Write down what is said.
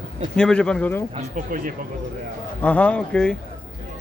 Nie będzie pan godał? A spokojnie pogodowe. Aha, okej.